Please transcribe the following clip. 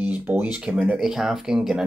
These boys coming out of Cathkin going.